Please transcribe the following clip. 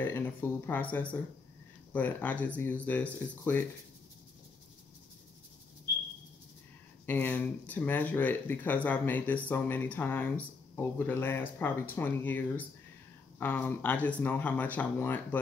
In a food processor, but I just use this. It's quick. And to measure it, because I've made this so many times over the last probably 20 years, I just know how much I want.